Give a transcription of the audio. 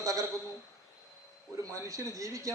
തകർക്കുന്നു. ഒരു മനുഷ്യന് ജീവിക്കാൻ.